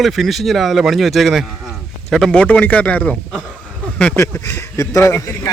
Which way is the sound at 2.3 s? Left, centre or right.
Centre.